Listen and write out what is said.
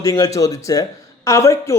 ചോദ്യങ്ങൾ ചോദിച്ച് അവയ്ക്ക്.